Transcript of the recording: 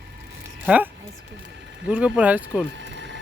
হ্যাঁ, Durgapur high school.